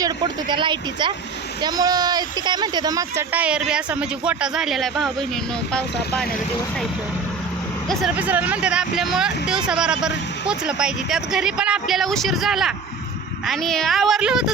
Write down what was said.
पडतो त्या लाईटीचा, त्यामुळं ती काय म्हणते तर मागचा टायर बी असा म्हणजे गोटा झालेला आहे. भाऊ बहिणींनो, पावसा पाण्याचा दिवस आहे तर घसर पिसरायला म्हणतात आपल्यामुळं दिवसाबरोबर पोचलं पाहिजे. त्यात घरी पण आपल्याला उशीर झाला आणि आवरलं होतं.